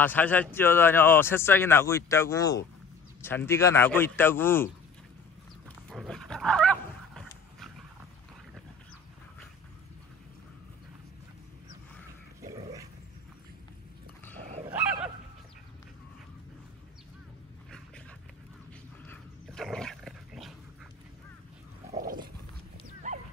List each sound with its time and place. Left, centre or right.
0.0 s speech: centre
5.9 s dog: centre
12.4 s dog: centre
14.7 s dog: centre
17.6 s dog: centre
19.0 s dog: centre
21.9 s dog: right